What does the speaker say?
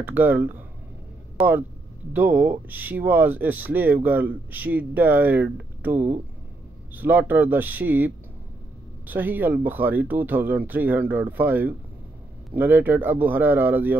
Girl, for though she was a slave girl, she dared to slaughter the sheep. Sahih al-Bukhari 2305. Narrated Abu Huraira.